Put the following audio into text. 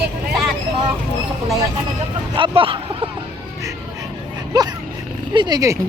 Sa ate mo, yung sukli. Aba! Binigay.